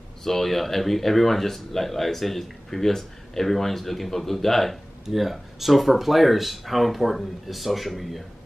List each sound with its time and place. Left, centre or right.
0.2 s speech: centre